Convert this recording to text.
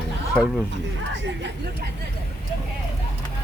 할아버지.